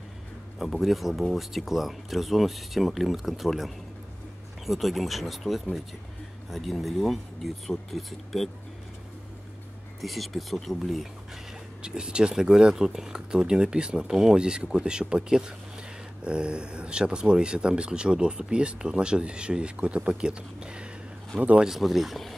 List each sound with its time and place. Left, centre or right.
0.6 s speech: centre
10.0 s speech: centre
11.8 s speech: centre
21.6 s speech: centre